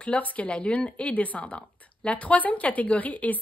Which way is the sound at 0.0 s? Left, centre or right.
Left.